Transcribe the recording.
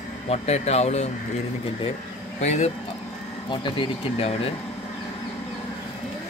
മുട്ടയിട്ട് അവള് ഇരുന്നിട്ടുണ്ട്. അപ്പോൾ ഇത് മുട്ടയിട്ട് ഇരിക്കുന്നുണ്ട് അവള്.